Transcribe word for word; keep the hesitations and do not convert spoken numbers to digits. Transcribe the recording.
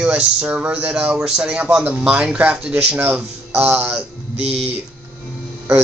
A server that uh, we're setting up on the Minecraft edition of uh, the or